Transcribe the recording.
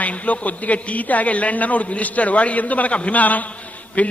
ఇంట్లో కొద్దిగా టీ తాగి వెళ్ళండి అని వాడు పిలుస్తాడు. వాడి ఎందు మనకు అభిమానం.